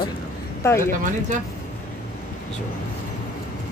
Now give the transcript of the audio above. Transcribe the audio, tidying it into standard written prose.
طيب. 80 صح؟